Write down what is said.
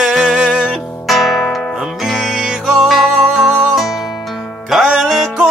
Amigo, cáele.